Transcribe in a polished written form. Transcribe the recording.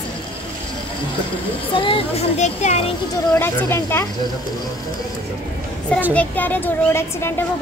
Sir हम देखते आ रहे हैं कि जो रोड एक्सीडेंट है, सर हम देखते आ रहे हैं जो रोड एक्सीडेंट है वो।